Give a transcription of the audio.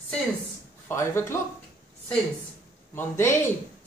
Since 5 o'clock. Since Monday.